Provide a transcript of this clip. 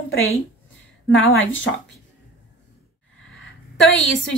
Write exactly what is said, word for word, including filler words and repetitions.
Comprei na Live Shop. Então é isso,